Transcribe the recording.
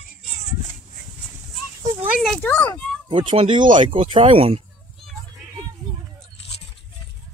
One of those. Which one do you like? Go try one.